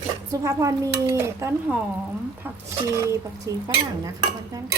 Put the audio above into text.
สุภาพรมีต้นหอมผักชีผักชีฝรั่งนะคะเพื่อนๆ